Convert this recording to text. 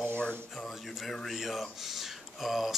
Hard. You're very